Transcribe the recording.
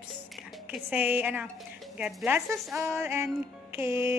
Say, ano, God bless us all and keep.